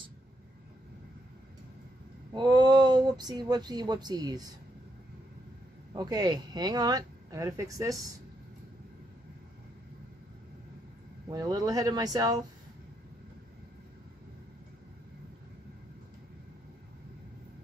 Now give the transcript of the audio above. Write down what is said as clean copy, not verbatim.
Oh, whoopsie, whoopsie, whoopsies. Okay, hang on. I gotta fix this. Went a little ahead of myself.